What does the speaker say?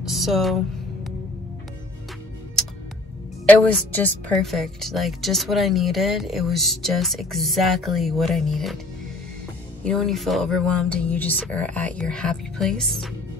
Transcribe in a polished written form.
So it was just perfect, like just what I needed. It was just exactly what I needed. You know when you feel overwhelmed and you just are at your happy place?